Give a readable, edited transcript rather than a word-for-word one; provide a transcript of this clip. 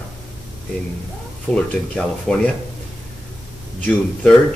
in Fullerton, California, June 3rd.